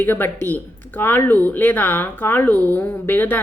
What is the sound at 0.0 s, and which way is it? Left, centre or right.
Speech, centre.